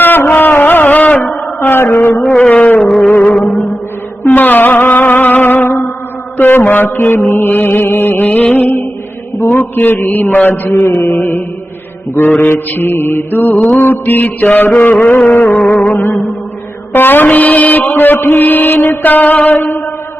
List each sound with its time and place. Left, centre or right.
0.0 s a sound: left
1.6 s a sound: left
2.2 s mantra: centre
2.5 s a sound: left
3.1 s music: left
6.3 s mantra: left
9.5 s mantra: left
15.6 s music: left
16.9 s speech: left
18.3 s mantra: left